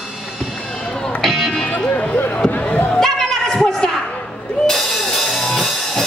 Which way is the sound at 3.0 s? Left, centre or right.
Centre.